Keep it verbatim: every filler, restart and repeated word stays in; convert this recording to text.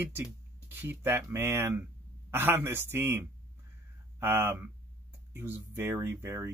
To keep that man on this team. Um, he was very, very